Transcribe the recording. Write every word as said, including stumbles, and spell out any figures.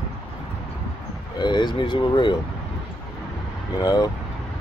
His music was real, you know.